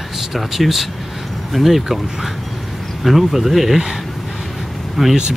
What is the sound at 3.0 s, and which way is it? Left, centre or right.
Speech, centre.